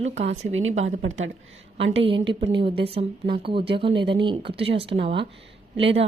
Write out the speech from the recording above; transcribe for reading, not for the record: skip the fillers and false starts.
కాశీ విని బాధపడతాడు. అంటే ఏంటి ఇప్పుడు నీ ఉద్దేశం? నాకు ఉద్యోగం లేదని గుర్తు చేస్తున్నావా? లేదా?